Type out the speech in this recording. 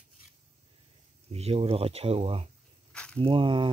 Vì vô rồi chơi quá mua.